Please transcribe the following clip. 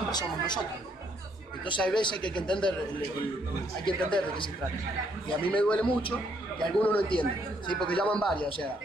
Somos nosotros. Entonces hay veces que hay que entender de qué se trata. Y a mí me duele mucho que algunos no entiendan, ¿sí? Porque llaman varias, o sea.